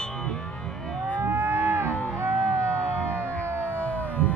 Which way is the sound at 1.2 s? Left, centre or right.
Right.